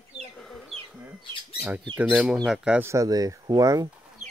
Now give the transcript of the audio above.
Aquí tenemos la casa de Juan.